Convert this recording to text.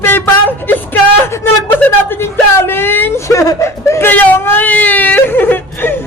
Bebang, Iska, nalagpasan natin yung challenge! Kaya nga eh!